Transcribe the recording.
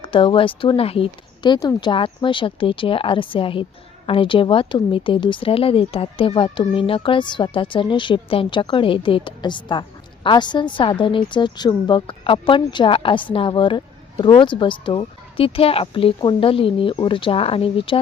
फक्त वस्तू नाहीत, ते तुमच्या आत्मशक्तीचे आरसे आहेत आणि जेव्हा तुम्ही ते दुसऱ्याला देता तेव्हा तुम्ही नकळत स्वतःचं नशीब त्यांच्याकडे देत असता. आसन साधनेचं चुंबक. आपण ज्या आसनावर रोज बसतो तिथे आपली कुंडलिनी ऊर्जा आणि विचार.